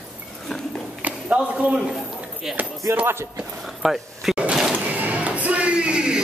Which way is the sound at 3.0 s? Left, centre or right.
Right.